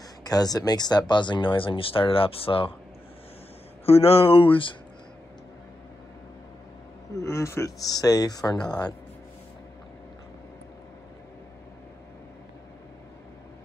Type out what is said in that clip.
because it makes that buzzing noise when you start it up, so who knows if it's safe or not.